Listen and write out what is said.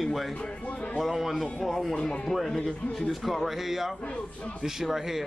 Anyway, all I want is my bread, nigga. See this car right here, y'all? This shit right here.